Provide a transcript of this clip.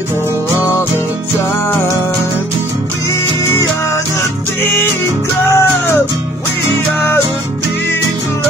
All the time. We are the Beat Club. We are the Beat Club.